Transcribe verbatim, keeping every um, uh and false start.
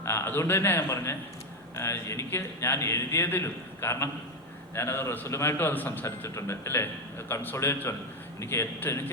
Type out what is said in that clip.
ആ, അതുകൊണ്ട് തന്നെ ഞാൻ പറഞ്ഞത്, എനിക്ക് ഞാൻ എഴുതിയതിലും, കാരണം ഞാനത് റസൂലുമായിട്ടും അത് സംസാരിച്ചിട്ടുണ്ട്, അല്ലേ, കൺസോൾ ചെയ്തിട്ടുണ്ട്. എനിക്ക് ഏറ്റവും എനിക്ക്.